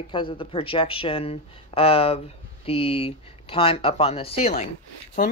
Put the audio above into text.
Because of the projection of the time up on the ceiling. So let